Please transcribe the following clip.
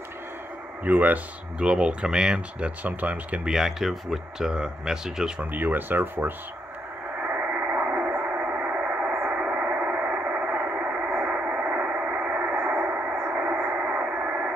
U.S. Global Command that sometimes can be active with messages from the U.S. Air Force.